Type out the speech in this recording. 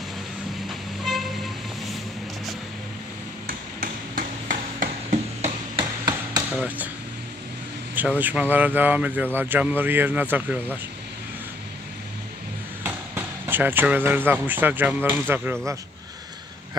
Evet. Çalışmalara devam ediyorlar. Camları yerine takıyorlar. Çerçeveleri takmışlar, camlarını takıyorlar.